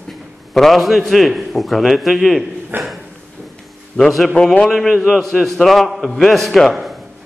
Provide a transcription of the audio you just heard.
Празници, поканете ги. Да се помолим и за сестра Веска.